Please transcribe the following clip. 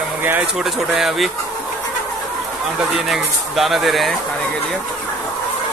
मुर्गे हैं, छोटे छोटे हैं अभी। अंकल जी इन्हें दाना दे रहे हैं खाने के लिए।